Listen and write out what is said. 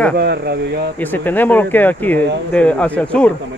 Y si tenemos lo que aquí, hacia el sur.